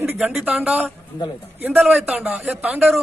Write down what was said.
गंडी तांडा, इंदलवाई तांडा, ये तांडेरो।